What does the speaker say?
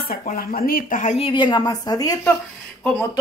Con las manitas allí bien amasadito, como